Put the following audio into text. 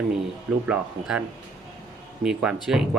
มีรูปหล่อของท่าน มีความเชื่ออีก